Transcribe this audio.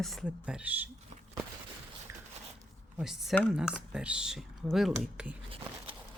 Перший. Ось це у нас перший, великий.